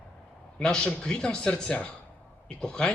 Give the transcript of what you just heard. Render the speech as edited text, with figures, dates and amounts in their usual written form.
Нашим квітам в серцях і коханню.